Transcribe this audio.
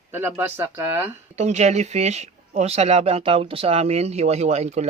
Talaba saka itong jellyfish o salaba ang tawag to sa amin, hiwa-hiwain ko lang.